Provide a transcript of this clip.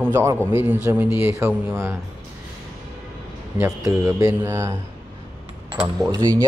Không rõ là của Made in Germany hay không, nhưng mà nhập từ bên còn bộ duy nhất.